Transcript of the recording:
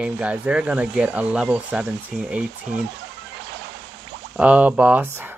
Guys. They're gonna get a level 17, 18 boss.